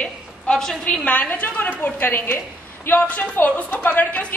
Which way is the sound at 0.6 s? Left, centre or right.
Centre.